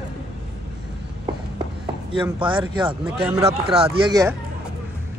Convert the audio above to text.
ये अंपायर के हाथ में कैमरा पकड़ा दिया गया है।